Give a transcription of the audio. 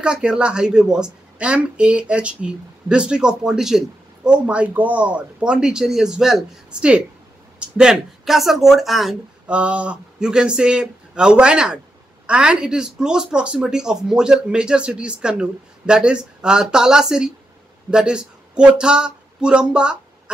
Kerala highway was MAHE, district of Pondicherry. Oh my God, Pondicherry as well, state. Then Kasargod and you can say Wayanad, and it is close proximity of major cities Kannur, that is Thalassery, that is Kotha Puramba,